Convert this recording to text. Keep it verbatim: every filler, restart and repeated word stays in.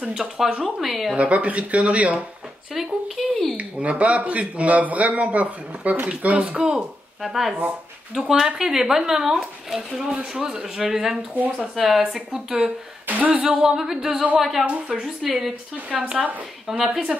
Ça dure trois jours, mais... On n'a pas pris de conneries, hein. C'est les cookies. On n'a pas pris, on n'a vraiment pas pris, pas pris de conneries. Costco, la base. Oh. Donc on a pris des bonnes mamans, euh, ce genre de choses. Je les aime trop, ça, ça, ça coûte deux euros, un peu plus de deux euros à Carrefour, juste les, les petits trucs comme ça. Et on a pris ce